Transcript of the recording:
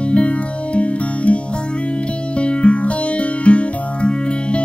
(no speech)